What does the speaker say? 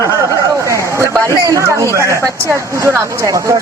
তো ওই বাড়ির ফিলটা আমি এখানে পাচ্ছি আর পুজোর আমেজ একদম।